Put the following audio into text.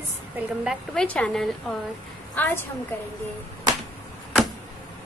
Welcome back to my channel. और आज हम करेंगे।